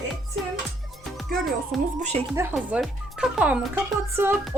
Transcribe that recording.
Ettim. Görüyorsunuz bu şekilde hazır. Kapağımı kapatıp